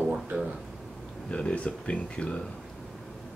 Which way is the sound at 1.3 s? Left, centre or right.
Left.